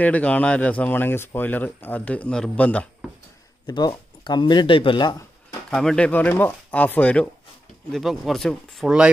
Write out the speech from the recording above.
Side കാണാൻ രസം വേണമെങ്കിൽ സ്പോയിലർ അത് നിർബന്ധമാണ്. ഇപ്പോൾ കമ്പനി ടൈപ്പല്ല, കമ്പനി ടൈപ്പ് പറയുമ്പോൾ ഹാഫ് വരും. ഇതിപ്പം കുറച്ച് ഫുള്ളായി.